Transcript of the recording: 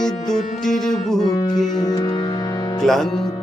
দুটির বুকে ক্লান্ত।